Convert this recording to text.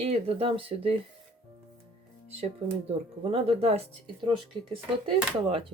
І додам сюди ще помідорку. Вона додасть і трошки кислоти в салаті.